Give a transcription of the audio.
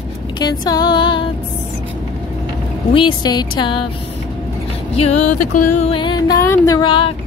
Against all odds, we stay tough. You're the glue and I'm the rock.